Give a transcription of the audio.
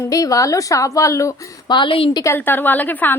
వాళ్ళు షాప్ వాళ్ళు ఇంటికి వెళ్తారు, వాళ్ళకి ఫ్యామిలీ.